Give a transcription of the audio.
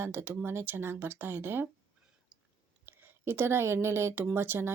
ಅಂತ ತುಂಬಾ ಚೆನ್ನಾಗಿ ಬರ್ತಾಯಿದೆ. ಈ ಥರ ಎಣ್ಣೆಲೆ ತುಂಬ ಚೆನ್ನಾಗಿ.